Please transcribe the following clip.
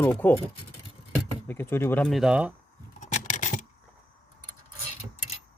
놓고 이렇게 조립을 합니다.